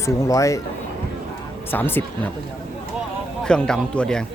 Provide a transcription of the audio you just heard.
สูง130นะครับ เครื่องดำตัวแดง